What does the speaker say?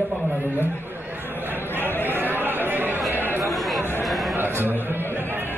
Για πάμε να δούμε. Τα ξέρετε.